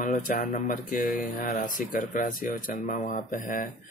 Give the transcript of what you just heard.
मान लो 4 नंबर के यहाँ राशि कर्क राशि और चंद्रमा वहाँ पे है।